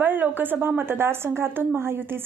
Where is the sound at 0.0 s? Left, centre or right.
Right.